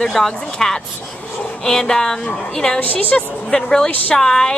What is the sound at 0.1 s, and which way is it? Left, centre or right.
Speech, centre.